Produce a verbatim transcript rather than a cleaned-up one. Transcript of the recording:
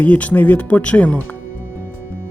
Відпочинок.